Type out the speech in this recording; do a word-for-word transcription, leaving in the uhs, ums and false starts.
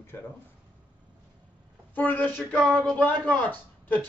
Kucherov. For the Chicago Blackhawks, to